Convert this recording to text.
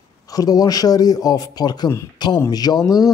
Xırdalan şəhəri Avparkın tam yanı.